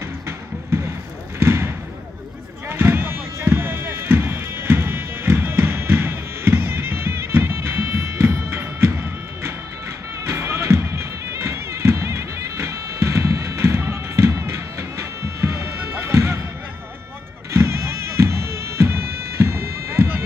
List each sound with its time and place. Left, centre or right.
1.4 s basketball bounce: right
2.7 s a sound: right
10.2 s music: right
17.5 s bagpipes: right